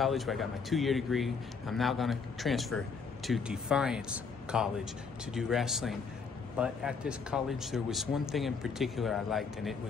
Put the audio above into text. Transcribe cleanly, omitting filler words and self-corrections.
College, where I got my 2-year degree. I'm now going to transfer to Defiance College to do wrestling. But at this college, there was one thing in particular I liked, and it was